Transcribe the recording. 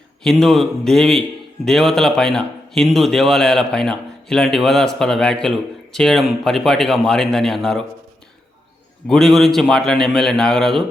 హిందూ దేవి దేవతల పైన, హిందూ దేవాలయాల పైన ఇలాంటి వివాదాస్పద వ్యాఖ్యలు చేయడం పరిపాటిగా మారిందని అన్నారు. గుడి గురించి మాట్లాడిన ఎమ్మెల్యే నాగరాజు.